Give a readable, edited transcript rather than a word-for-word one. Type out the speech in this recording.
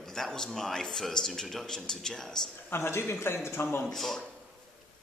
That was my first introduction to jazz. And had you been playing the trombone before?